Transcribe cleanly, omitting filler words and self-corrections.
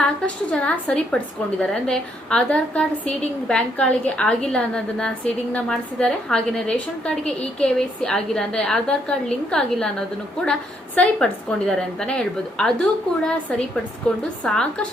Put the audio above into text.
ಸಾಕಷ್ಟು ಜನ ಸರಿಪಡಿಸ್ಕೊಂಡಿದ್ದಾರೆ. ಅಂದ್ರೆ ಆಧಾರ್ card seeding bank ಕಾರ್ಡ್ಗೆ ಆಗಿಲ್ಲ ಅನ್ನೋದನ್ನ ಸೀಡಿಂಗ್ ನ ಮಾಡಿಸಿದ್ದಾರೆ. ಹಾಗೇನೆ ರೇಷನ್ ಕಾರ್ಡ್ಗೆ eKYC ಆಗಿಲ್ಲ, ಅಂದ್ರೆ ಆಧಾರ್ ಕಾರ್ಡ್ ಲಿಂಕ್ ಆಗಿಲ್ಲ ಅನ್ನೋದನ್ನು ಕೂಡ ಸರಿಪಡಿಸ್ಕೊಂಡಿದ್ದಾರೆ ಅಂತಾನೆ ಹೇಳ್ಬೋದು. ಅದು ಕೂಡ ಸರಿಪಡಿಸ್ಕೊಂಡು ಸಾಕಷ್ಟು.